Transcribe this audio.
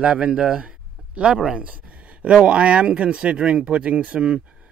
Lavender Labyrinth. Though I am considering putting some